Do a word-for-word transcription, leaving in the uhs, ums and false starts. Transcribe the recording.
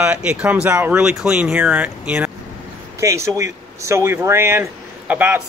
Uh, it comes out really clean here. In okay, so we so we've ran about